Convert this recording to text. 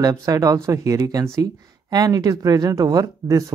Left side also, here you can see, and it is present over this.